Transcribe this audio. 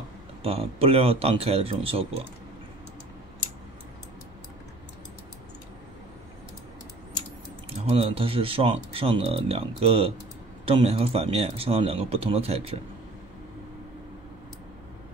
把布料荡开的这种效果。然后呢，它是上的两个正面和反面上了两个不同的材质。